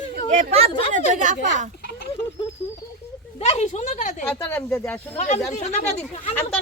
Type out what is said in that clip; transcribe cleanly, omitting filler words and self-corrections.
এ পাঁচজনে দুই আপা। দেখি সুন্দর করে দে। আর তোর আমি দিয়ে দিই, সুন্দর করে দিই, আমি সুন্দর করে দিই। আমি।